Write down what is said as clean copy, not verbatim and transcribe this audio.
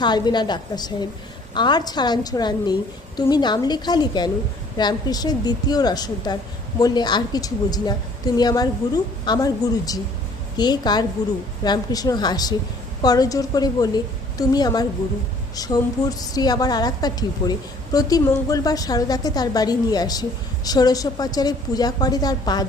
ছাড়বে না ডাক্তার সাহেব, আর ছাড়ান ছোড়ান নেই। তুমি নাম লেখালে কেন? রামকৃষ্ণের দ্বিতীয় রসদ্বার। বললে, আর কিছু বুঝি না, তুমি আমার গুরু, আমার গুরুজি। কে কার গুরু? রামকৃষ্ণ হাসে, করজোর করে বলে, তুমি আমার গুরু। শম্ভুর স্ত্রী আবার আর এক কাঠি পড়ে প্রতি মঙ্গলবার সারদাকে তার বাড়ি নিয়ে আসে। ষোড়শোপচারে পূজা করে তার পা।